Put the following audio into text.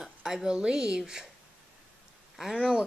I believe, I don't know what.